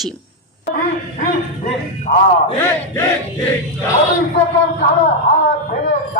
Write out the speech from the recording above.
অভিষেকের কালো হাত ভেঙে।